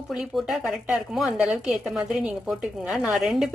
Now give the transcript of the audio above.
புளி போட்டால் கரெக்டாக இருக்குமோ அந்த அளவுக்கு ஏற்ற மாதிரி நீங்கள் போட்டுக்குங்க. நான் 2.